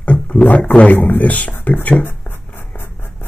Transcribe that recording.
A light grey on this picture.